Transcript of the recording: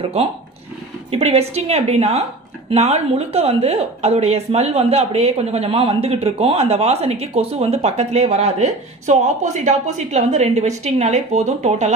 இருக்கும். இப்படி வச்சிட்டிங்க அப்படின்னா நாள் முழுக்க வந்து அதோடைய ஸ்மெல் வந்து அப்படியே கொஞ்சம் கொஞ்சமாக வந்துகிட்டு இருக்கும். அந்த வாசனைக்கு கொசு வந்து பக்கத்திலே வராது. ஸோ ஆப்போசிட்ல வந்து ரெண்டு வச்சிட்டிங்கனாலே போதும். டோட்டலாக.